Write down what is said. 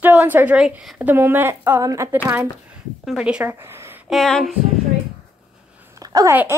Still in surgery at the moment, at the time, I'm pretty sure. And okay,